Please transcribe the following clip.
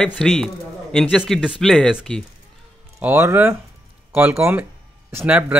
3 inches की display है इसकी और क्वालकॉम स्नैपड्रैगन।